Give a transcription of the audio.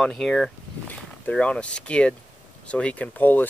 On here, they're on a skid so he can pull this.